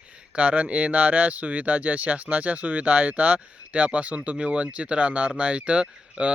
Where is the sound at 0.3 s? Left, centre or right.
Right.